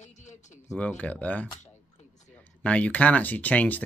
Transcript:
We will get there. Now you can actually change the